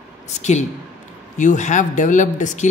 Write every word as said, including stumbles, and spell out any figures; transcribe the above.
Skill. You have developed skill.